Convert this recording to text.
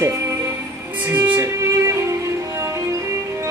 Caesar said.